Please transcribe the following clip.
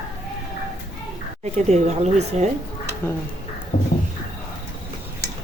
রেখে দিয়ে ভালো হয়েছে। হ্যাঁ।